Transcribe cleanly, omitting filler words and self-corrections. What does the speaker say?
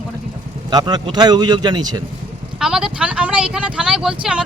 করে দিল। তা আপনারা কোথায় অভিযোগ জানিয়েছেন? আমাদের থানা, আমরা এখানে থানায় বলছি আমাদের।